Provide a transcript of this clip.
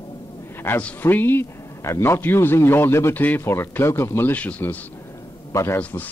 As free, and not using your liberty for a cloak of maliciousness, but as the